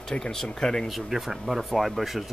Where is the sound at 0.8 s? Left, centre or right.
Centre.